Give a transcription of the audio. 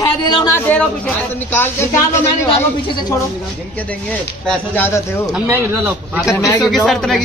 दे रहा हूँ ना, दे रहा हूँ पीछे तो निकाल के निकालो, मैं निकालो पीछे से, छोड़ो। गिन के देंगे, पैसे ज्यादा थे वो। हम मैं गिन रहा हूँ। 3100 की शर्त लगी।